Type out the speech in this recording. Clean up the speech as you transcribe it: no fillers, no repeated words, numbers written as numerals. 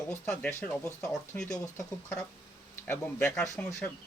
অবস্থা, দেশের অবস্থা, অর্থনৈতিক অবস্থা খুব খারাপ এবং বেকার সমস্যা।